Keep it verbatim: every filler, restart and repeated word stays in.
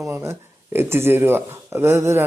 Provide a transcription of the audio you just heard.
എത്തിച്ചേരുക. അതായത്.